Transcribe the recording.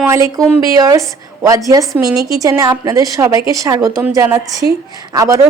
আলাইকুম viewers, ওয়াজিয়াস mini কিচেনে আপনাদের সবাইকে স্বাগতম জানাচ্ছি। আবারও।